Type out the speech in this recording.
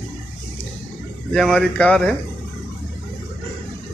ये हमारी कार है।